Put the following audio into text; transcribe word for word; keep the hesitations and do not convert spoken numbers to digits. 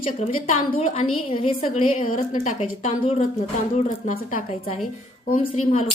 चक्र म्हणजे तांदूळ आणि हे सगळे रत्न टाकायचे, तांदूळ रत्न, तांदूळ रत्न असं टाकायचं आहे. ओम श्री महालक्ष्मी.